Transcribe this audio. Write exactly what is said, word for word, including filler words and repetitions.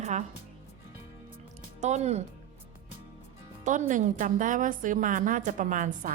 นะคะ ต้น ต้นหนึ่งจำได้ว่าซื้อมาน่าจะประมาณ